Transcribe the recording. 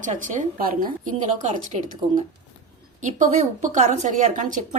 அரைச்சாச்சு பாருங்க. இந்த அளவுக்கு அரைச்சிட்டு எடுத்துக்கோங்க. இப்போவே உப்பு காரம் சரியா இருக்கான்னு செக்.